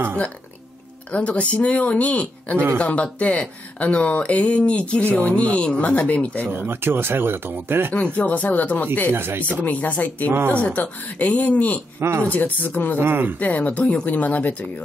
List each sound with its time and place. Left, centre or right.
1.1 s speech: left
6.5 s speech: right
7.9 s speech: left
9.1 s speech: right
9.6 s speech: left
10.3 s speech: right
10.6 s speech: left
12.0 s speech: right
12.3 s speech: left
13.0 s speech: right
13.4 s speech: left